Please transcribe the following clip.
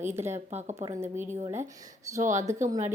இதில் பார்க்க போகிறோம் இந்த வீடியோவில். ஸோ அதுக்கு முன்னாடி.